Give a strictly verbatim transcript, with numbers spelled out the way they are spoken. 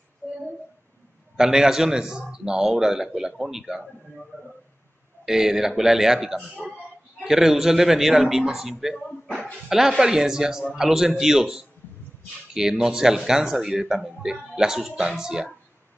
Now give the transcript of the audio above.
Tal negación es una obra de la escuela jónica, eh, de la escuela eleática mejor, que reduce el devenir al mismo simple, a las apariencias, a los sentidos, que no se alcanza directamente la sustancia.